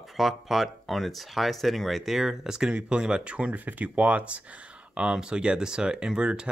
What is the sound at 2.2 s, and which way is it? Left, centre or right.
Speech, centre.